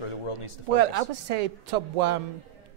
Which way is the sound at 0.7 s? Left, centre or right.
Right.